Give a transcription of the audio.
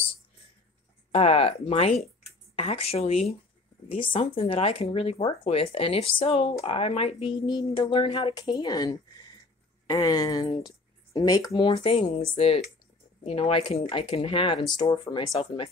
Might actually be something that I can really work with. And if so, I might be needing to learn how to can and make more things that, you know, I can have in store for myself and my